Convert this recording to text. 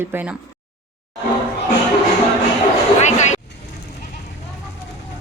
వెళ్ళిపోయినాం.